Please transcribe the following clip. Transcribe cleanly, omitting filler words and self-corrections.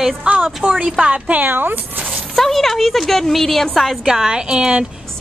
Weighs all of 45 pounds. So, you know, he's a good medium-sized guy, and